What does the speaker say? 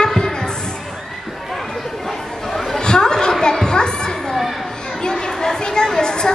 Happiness. How is that possible? Beautiful fiddle is so.